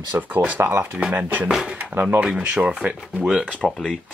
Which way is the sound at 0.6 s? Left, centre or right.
Right.